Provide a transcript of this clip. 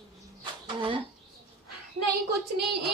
हैं? नहीं, कुछ नहीं।